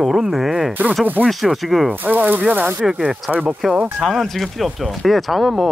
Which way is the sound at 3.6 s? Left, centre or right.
Centre.